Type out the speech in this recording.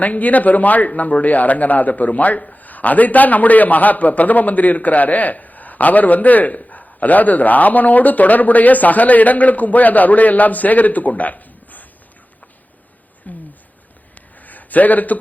வணங்கின பெருமாள் நம்மளுடைய அரங்கநாத பெருமாள். அதைத்தான் நம்முடைய மகா பிரதம மந்திரி இருக்கிறாரே, அவர் வந்து அதாவது ராமனோடு தொடர்புடைய சகல இடங்களுக்கும் போய் அந்த அருளை எல்லாம் சேகரித்துக் கொண்டார். சேகரித்துக்